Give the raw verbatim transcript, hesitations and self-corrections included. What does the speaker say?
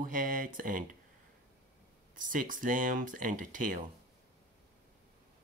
Heads and six limbs and a tail.